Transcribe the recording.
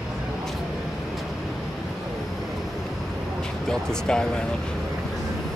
Delta Sky Lounge.